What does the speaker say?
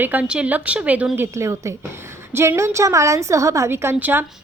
नागरिकांचे लक्ष वेधून घेतले होते. झेंडूंच्या माळांसह भाविकांच्या.